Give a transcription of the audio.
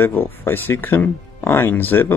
Ձևով, այսինքն այն ձևը,